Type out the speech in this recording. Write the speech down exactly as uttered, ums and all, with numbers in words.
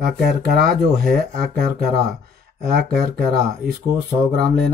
अकरकरा जो है, अकरकरा अकरकरा इसको सौ ग्राम लेना।